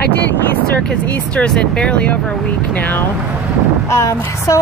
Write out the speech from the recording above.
I did Easter because Easter's in barely over a week now. So